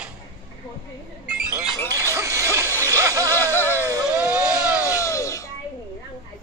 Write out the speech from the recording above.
该礼让还是？